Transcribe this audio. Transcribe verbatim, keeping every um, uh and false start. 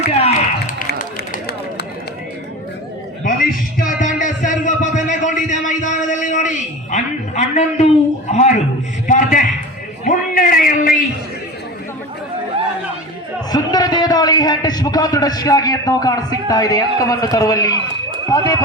ಬಲಿಷ್ಠ ತಂಡ ಸರ್ವ ಪತನಗೊಂಡಿದೆ ಮೈದಾನದಲ್ಲಿ ನೋಡಿ. ಹನ್- ಹನ್ನೊಂದು ಆರು ಸ್ಪರ್ಧೆ ಮುನ್ನಡೆಯಲ್ಲಿ. ಸುಂದರ ದಾಳಿ ಹ್ಯಾಂಡ್ ಟಚ್ ಮುಖಾಂತರ ಟಚ್ಗಾಗಿ ಯತ್ನವು ಕಾಣಸಿಗ್ತಾ ಇದೆ. ಅಂಕವನ್ನು ತರುವಲ್ಲಿ ಪದೇ.